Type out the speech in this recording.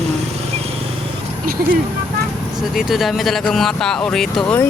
So dito dami talagang mga tao rito, oy.